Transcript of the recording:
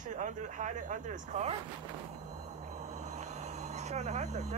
Hide it under his car? He's trying to hide that.